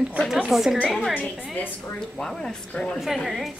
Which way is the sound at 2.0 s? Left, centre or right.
Centre.